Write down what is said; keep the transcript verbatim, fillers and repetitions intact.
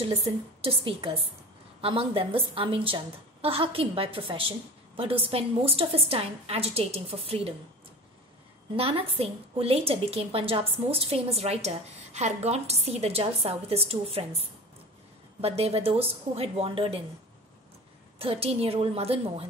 To listen to speakers. Among them was Amin Chand, a Hakim by profession, but who spent most of his time agitating for freedom. Nanak Singh, who later became Punjab's most famous writer, had gone to see the Jalsa with his two friends. But there were those who had wandered in. thirteen-year-old Madan Mohan.